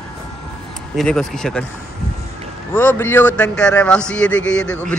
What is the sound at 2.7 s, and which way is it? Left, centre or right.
A woman's voice, centre.